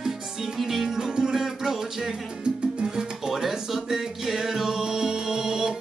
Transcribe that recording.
Sin ningún reproche, por eso te quiero.